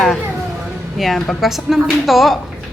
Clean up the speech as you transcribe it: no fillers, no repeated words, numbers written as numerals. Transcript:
Yan, pagpasok ng pinto,